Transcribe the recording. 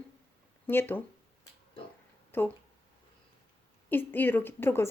Nie tu. Tu. Tu. I drugą.